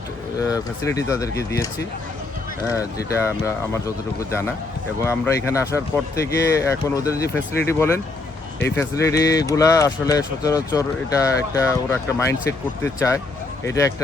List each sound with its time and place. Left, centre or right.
0.4 s speech: centre
3.1 s speech: centre